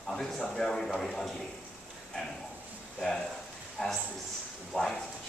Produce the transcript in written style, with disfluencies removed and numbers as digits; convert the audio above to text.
Now this is a very, very ugly animal that has this white